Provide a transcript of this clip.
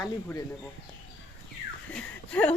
বালি ভরে নেব।